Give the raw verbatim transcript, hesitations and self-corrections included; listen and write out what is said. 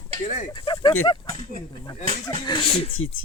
কে রে? কে? ছি ছি ছি।